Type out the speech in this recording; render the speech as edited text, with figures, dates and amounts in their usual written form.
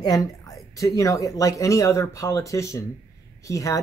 And to, you know, like any other politician, he had